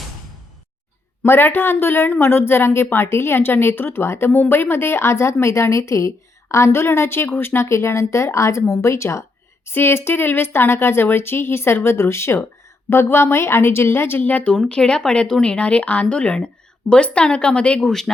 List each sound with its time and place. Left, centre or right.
1.2 s a woman's voice: left
4.3 s a woman's voice: left
6.7 s a woman's voice: left
9.6 s a woman's voice: left
14.2 s speech: left
14.7 s speech: centre